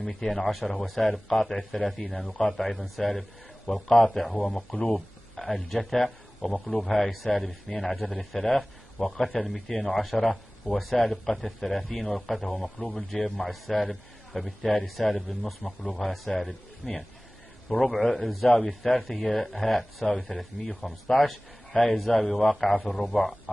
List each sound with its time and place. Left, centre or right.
0.0 s a man's voice: centre
4.5 s speech: centre
4.9 s a man's voice: centre